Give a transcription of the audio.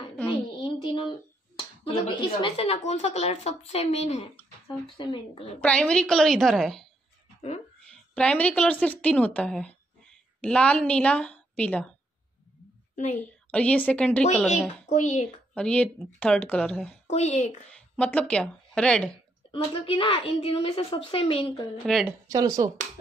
नहीं, इन तीनों मतलब इसमें से ना कौन सा कलर सबसे मेन है? सबसे main colour. Primary colour इधर है। प्राइमरी कलर सिर्फ तीन होता है, लाल, नीला, पीला। नहीं। और ये सेकेंडरी कलर है। कोई एक। और ये थर्ड कलर है। कोई एक। मतलब क्या? रेड। मतलब कि ना इन तीनों में से सबसे main colour red. चलो सो।